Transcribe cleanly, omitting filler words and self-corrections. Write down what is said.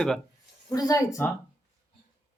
का? कुठे जायचं? हा.